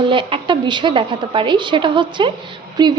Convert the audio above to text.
একটা বিষয় দেখাতে পারি, সেটা হচ্ছে।